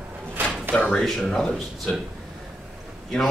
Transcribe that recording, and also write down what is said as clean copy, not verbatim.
The Federation and others said, you know,